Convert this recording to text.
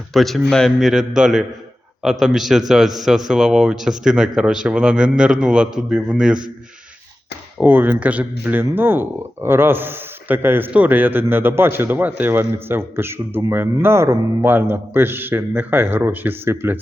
Починаємо міряти далі. А там ще ця вся силова частина, коротше, вона не нирнула туди вниз. О, він каже: "Блін, ну, раз така історія, я тут не добачив, давайте я вам і це впишу". Думаю, нормально, пиши, нехай гроші сипляться.